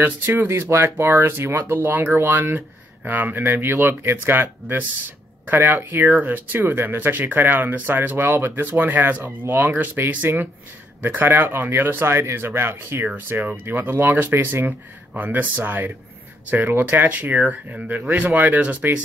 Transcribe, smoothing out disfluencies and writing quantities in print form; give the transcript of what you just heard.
There's two of these black bars. You want the longer one. And then if you look, it's got this cutout here. There's two of them. There's actually a cutout on this side as well, but this one has a longer spacing. The cutout on the other side is about here. So you want the longer spacing on this side. So it'll attach here. And the reason why there's a spacing